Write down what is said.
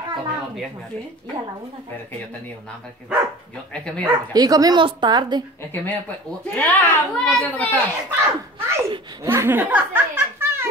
Comimos bien, fíjate. Y a la una. Pero es que yo tenía un hambre que... Es que miren, muchachos. Y comimos tarde. Es que miren, pues... ¡Ah! ¡Mordiendo me está! ¡Ay!